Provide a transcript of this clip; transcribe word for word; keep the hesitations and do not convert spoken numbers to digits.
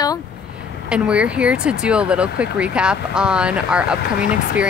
And we're here to do a little quick recap on our upcoming experience.